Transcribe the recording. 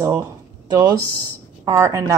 So those are enough.